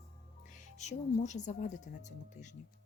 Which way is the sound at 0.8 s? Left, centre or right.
Left.